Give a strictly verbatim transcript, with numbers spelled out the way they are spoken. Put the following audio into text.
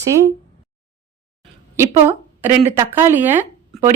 இப்போ ரெண்டு தக்காளியை பொடி.